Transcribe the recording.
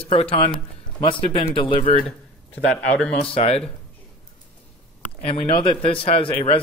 Proton must have been delivered to that outermost side. And we know that this has a